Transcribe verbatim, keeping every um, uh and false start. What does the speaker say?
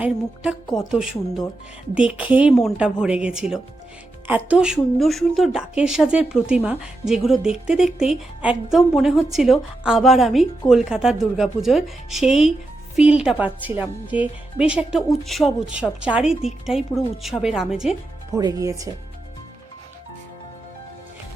মায়ের মুখটা কত সুন্দর, দেখেই মনটা ভরে গেছিল। এত সুন্দর সুন্দর ডাকের সাজের প্রতিমা, যেগুলো দেখতে দেখতেই একদম মনে হচ্ছিল আবার আমি কলকাতার দুর্গাপুজোর সেই ফিলটা পাচ্ছিলাম, যে বেশ একটা উৎসব উৎসব, চারিদিকটাই পুরো উৎসবের আমেজে ভরে গিয়েছে।